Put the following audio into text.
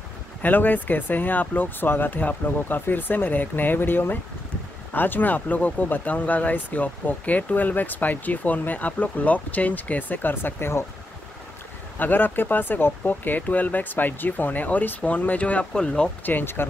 Hello guys, कैसे हैं आप लोग। स्वागत है आप लोगों का फिर से मेरे एक नए वीडियो में। आज मैं आप लोगों को बताऊंगा गाइस कि Oppo K12X 5G phone में आप लोग लॉक चेंज कैसे कर सकते हो। अगर आपके पास एक Oppo K12X 5G phone है और इस फ़ोन में जो है आपको लॉक चेंज करना